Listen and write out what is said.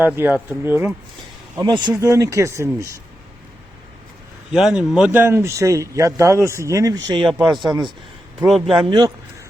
Diye hatırlıyorum. Ama şurada önü kesilmiş. Yani modern bir şey ya daha doğrusu yeni bir şey yaparsanız problem yok.